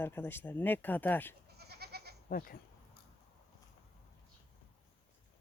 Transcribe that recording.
Arkadaşlar ne kadar. Bakın.